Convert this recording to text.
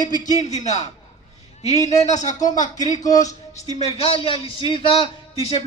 Επικίνδυνα. Είναι ένας ακόμα κρίκος στη μεγάλη αλυσίδα της